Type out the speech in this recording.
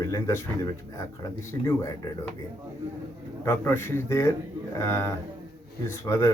Building 10ویں دے وچ میں کھڑا۔ This is new added ہو گئی۔ Doctor, she is there, his mother.